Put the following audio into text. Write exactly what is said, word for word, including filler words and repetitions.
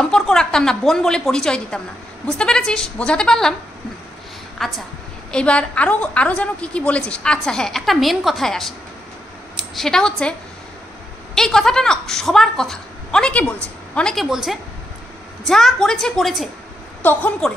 সম্পর্ক রাখতাম না, বোন বলে পরিচয় দিতাম না। বুঝতে পেরেছিস? বোঝাতে পারলাম? আচ্ছা, এবার আরও আরও যেন কি কি বলেছিস। আচ্ছা হ্যাঁ, একটা মেন কথায় আসি, সেটা হচ্ছে এই কথাটা না সবার কথা, অনেকে বলছে, অনেকে বলছে যা করেছে করেছে তখন করেছে।